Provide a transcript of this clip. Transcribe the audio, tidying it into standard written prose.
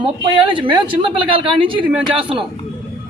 30 ఏళ్ళ నుంచి మేము చిన్న పిల్లకాయల కాడి నుంచి ఇది మేము చేస్తున్నాం.